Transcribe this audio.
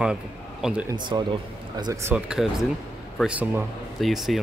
On the inside of as X5 curves in, very similar that you see.